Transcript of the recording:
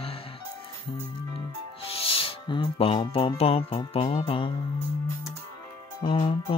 Bum, bum, bum, bum, bum, bum. Bum, bum.